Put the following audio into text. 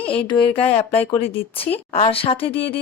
এই ডোয়ের গায়ে অ্যাপ্লাই করে দিচ্ছি। আর সাথে দিয়ে